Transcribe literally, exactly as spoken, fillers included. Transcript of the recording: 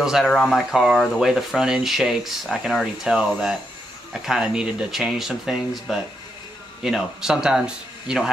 That are on my car, the way the front end shakes, I can already tell that I kinda needed to change some things, but you know, sometimes you don't have